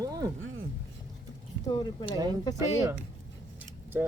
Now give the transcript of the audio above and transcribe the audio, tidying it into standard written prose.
Story pala yun. Kasi Ano yan?